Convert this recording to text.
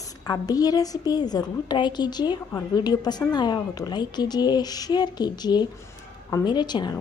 आप भी ये रेसिपी ज़रूर ट्राई कीजिए और वीडियो पसंद आया हो तो लाइक कीजिए, शेयर कीजिए और मेरे चैनल।